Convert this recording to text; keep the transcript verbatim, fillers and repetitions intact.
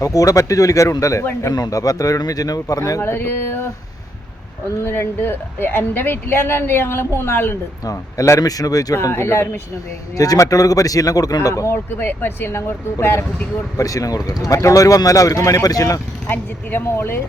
അപ്പോൾ കൂടെ മറ്റു ജോലിക്കാരും ഉണ്ടല്ലേ? എണ്ണമുണ്ട്. അപ്പോൾ എത്ര പേരോട് മെഷീൻ പറഞ്ഞ? ഞങ്ങളൊരു ഒന്ന് രണ്ട്, എന്റെ വീട്ടിൽ തന്നെ ഉണ്ട്, ഞങ്ങൾ മൂന്നാളുണ്ട്. ആ, എല്ലാവരും മെഷീൻ ഉപയോഗിച്ച് വെട്ടം. ആ, എല്ലാവരും മെഷീൻ ഉപയോഗിക്കും. ചേച്ചി മറ്റുള്ളവർക്ക് പരിശീലനം കൊടുക്കുന്നുണ്ടോ? അപ്പോൾ മോൾക്ക് പ- പരിശീലനം കൊടുത്തു, പേരക്കുട്ടിക്ക് കൊടുത്തു. പരിശീലനം കൊടുക്കുന്നുണ്ട്. മറ്റുള്ളവർ വന്നാൽ അവർക്കും വേണമെങ്കിൽ പരിശീലനം. അഞ്ചത്തിരെ മോള്.